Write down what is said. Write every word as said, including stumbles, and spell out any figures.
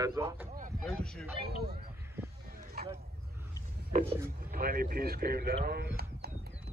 Pads off. There's a shoe. Good shoe. Tiny piece came down.